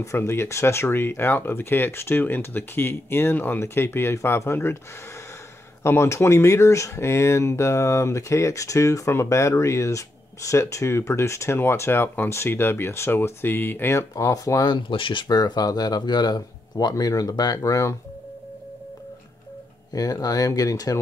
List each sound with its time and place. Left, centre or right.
0.0 s speech: left
5.9 s speech: left
14.1 s speech: left
14.7 s speech: left
19.9 s speech: left